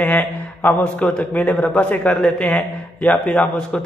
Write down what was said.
हैं, हम उसको तकमील मुरब्बा से कर लेते हैं या फिर हम उसको।